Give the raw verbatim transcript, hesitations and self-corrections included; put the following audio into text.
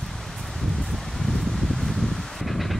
(no speech)